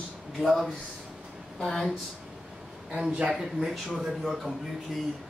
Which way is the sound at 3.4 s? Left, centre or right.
Centre.